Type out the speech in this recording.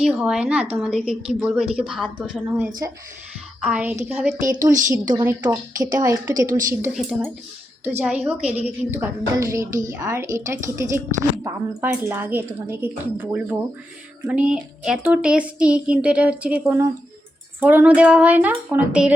কি হয় না তোমাদেরকে কি বলবো, এদিকে ভাত বসানো হয়েছে, আর এদিকে হবে তেঁতুল সিদ্ধ, মানে টক খেতে হয় একটু তেঁতুল সিদ্ধ খেতে হয়। তো যাই হোক, এদিকে কিন্তু গাটুর ডাল রেডি। আর এটা খেতে যে কী বাম্পার লাগে তোমাদেরকে কি বলবো, মানে এত টেস্টি। কিন্তু এটা হচ্ছে কি কোনো ফোড়নও দেওয়া হয় না, কোনো তেল।